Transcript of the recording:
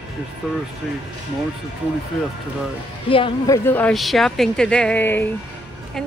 It's Thursday, March the 25th today. Yeah, we do our shopping today. And